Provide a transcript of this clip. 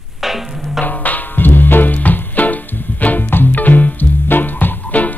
(no speech)